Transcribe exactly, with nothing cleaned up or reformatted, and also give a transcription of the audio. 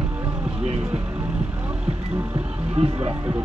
Dźwięk diesla z tego.